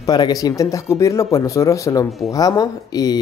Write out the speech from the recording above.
Para que si intenta escupirlo, pues nosotros se lo empujamos y